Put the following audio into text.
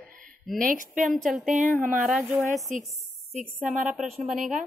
Next पे हम चलते हैं। हमारा जो है सिक्स हमारा प्रश्न बनेगा।